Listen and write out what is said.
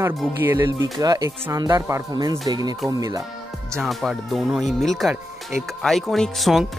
और बुगी एलएलबी का एक शानदार परफॉर्मेंस देखने को मिला, जहां पर दोनों ही मिलकर एक आइकॉनिक सॉन्ग।